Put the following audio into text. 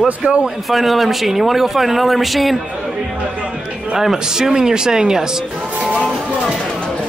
Let's go and find another machine. You want to go find another machine? I'm assuming you're saying yes.